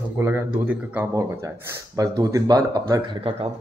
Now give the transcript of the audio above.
हमको लगा 2 दिन का काम और बचा है, बस 2 दिन बाद अपना घर का काम।